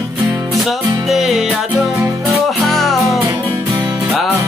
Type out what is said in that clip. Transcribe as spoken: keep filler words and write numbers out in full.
Someday I don't know how I'll